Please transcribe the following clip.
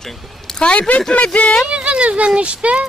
Kaybetmedim. Yüzünüzden işte.